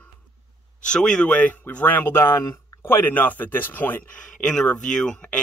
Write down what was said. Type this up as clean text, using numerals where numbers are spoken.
So either way, we've rambled on quite enough at this point in the review.